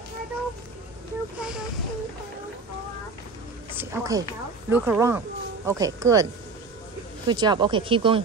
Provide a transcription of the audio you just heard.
Petals, two petals, three petals, four. See, okay, look around. Okay, good. Good job. Okay, keep going.